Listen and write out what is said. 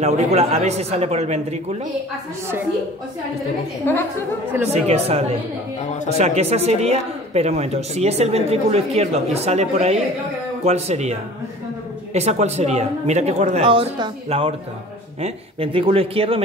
La aurícula a veces sale por el ventrículo. Sí. Sí que sale. O sea, que esa sería... Pero un momento, si es el ventrículo izquierdo y sale por ahí, ¿cuál sería? ¿Esa cuál sería? Mira qué gorda es. Aorta. La aorta. ¿Eh? Ventrículo izquierdo.